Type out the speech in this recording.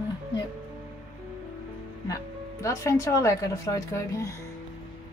Ja. Nou, dat vindt ze wel lekker, de fruitkuipje.